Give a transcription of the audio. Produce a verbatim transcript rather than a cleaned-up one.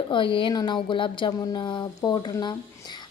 ಏನು ನಾವು ಗುಲಾಬ್ ಜಾಮೂನ್ ಪೌಡ್ರನ್ನ.